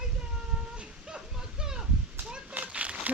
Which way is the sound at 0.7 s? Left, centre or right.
Right.